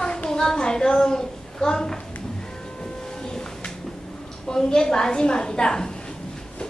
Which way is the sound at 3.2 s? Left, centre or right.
Left.